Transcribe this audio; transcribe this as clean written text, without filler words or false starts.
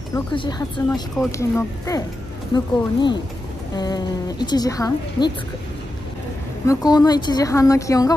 6時発の飛行機に乗って向こうに、1時半に着く。向こうの1時半の気温が。